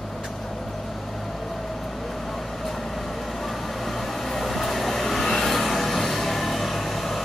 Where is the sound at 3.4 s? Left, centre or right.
Centre.